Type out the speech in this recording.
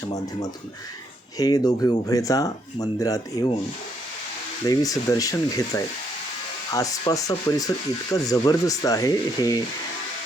माध्यमातून. हे दोघे उभयता मंदिरात येऊन देवीचं दर्शन घेत आहेत. आसपासचा परिसर इतका जबरदस्त आहे हे.